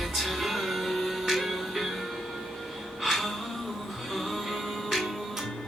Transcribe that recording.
เธอ